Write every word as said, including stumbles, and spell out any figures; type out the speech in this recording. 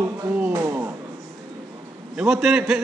O... Eu vou ter.